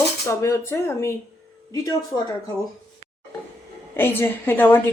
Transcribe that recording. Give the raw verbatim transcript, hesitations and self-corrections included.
তবে হচ্ছে আমি ডিটক্স ওয়াটার খাবো। এই যে এটা আমার।